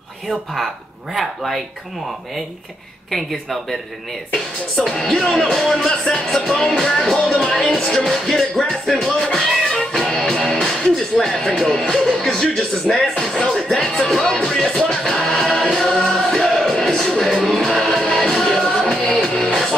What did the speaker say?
Hip hop, rap, like, come on, man. You can't get no better than this. So get on the horn, my saxophone, grab hold of my instrument, get a grasp and blow. You just laugh and go, cause you're just as nasty, so that's appropriate. That's why I love you, 'cause you remind me of me.